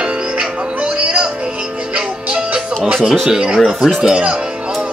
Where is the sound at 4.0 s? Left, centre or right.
Centre.